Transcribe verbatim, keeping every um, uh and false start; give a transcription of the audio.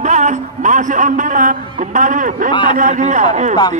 Masih on bola kembali umpan lagi ya. Oh,